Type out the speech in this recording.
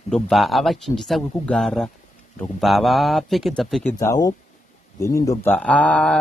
Ndobva avachinjisa kwekugara, ndokubva avapfekedza pfekedzawo, then ndobva.